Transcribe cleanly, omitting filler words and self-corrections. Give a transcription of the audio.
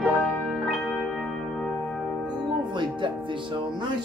Lovely depthy sound, nice.